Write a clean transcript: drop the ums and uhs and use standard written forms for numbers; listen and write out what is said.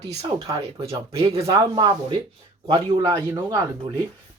တိဆောက်ထားတဲ့အတွက်ကြောင့်ဘယ်ကစားသမားပေါ့လေ၊ဂွာဒီယိုလာအရင်တုန်းကလိုမျိုးလေ။